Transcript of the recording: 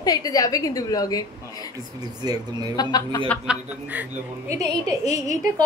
এটা যাবে কিন্তু ব্লগে। প্লিজ প্লিজ, একদম না, এরকম ঘুরিয়ে একদম, এটা কিন্তু দিলে বলবে। এটা।